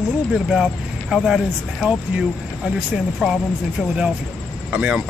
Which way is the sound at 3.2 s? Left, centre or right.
Centre.